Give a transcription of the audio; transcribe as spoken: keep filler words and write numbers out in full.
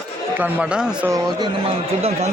అట్లా అనమాట. So okay, ఇంకా మనం చూద్దాం.